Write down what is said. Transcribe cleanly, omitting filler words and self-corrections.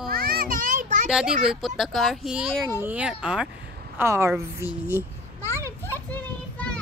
Daddy will put the car here near our RV. Mommy, picture me.